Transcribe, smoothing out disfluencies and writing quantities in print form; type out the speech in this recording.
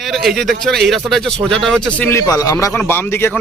এই যে দেখছেন এই রাস্তাটা হচ্ছে সোজাটা হচ্ছে সিমলিপাল। আমরা এখন বাম দিকে এখন